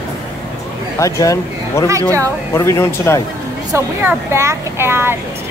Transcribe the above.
Hi, Jen. What are we doing? Joe. What are we doing tonight? So we are back at